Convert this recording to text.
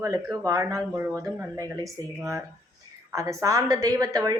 உங்களுக்கு வாழ்நாள் முழுவதும் நன்மைகளை செய்வார். அதை சார்ந்த தெய்வத்தை.